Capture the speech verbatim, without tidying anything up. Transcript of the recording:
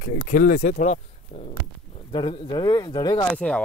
खिलने से थोड़ा झड़ झड़े झड़ेगा ऐसे।